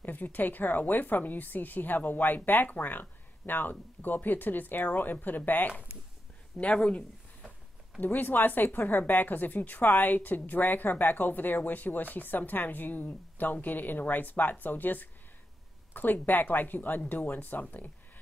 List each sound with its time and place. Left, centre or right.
0.0 s a woman's voice: left
6.8 s speech: centre
8.0 s a woman's voice: left